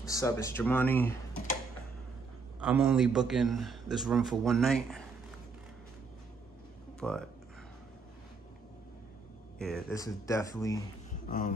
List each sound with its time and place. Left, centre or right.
0.0 s a man's voice: centre
2.6 s a man's voice: centre
7.0 s speech: centre
9.6 s speech: centre
11.2 s a sound: left